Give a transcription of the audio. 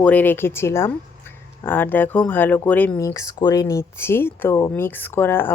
করে রেখেছিলাম। আর দেখো ভালো করে মিক্স করে নিচ্ছি। তো মিক্স করা।